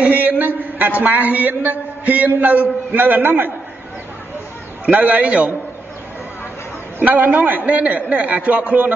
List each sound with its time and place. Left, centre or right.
0.0 s a man's voice: right
4.8 s a man's voice: right
7.0 s a man's voice: right